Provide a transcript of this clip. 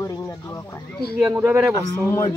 Iriaŋ do bere bo so.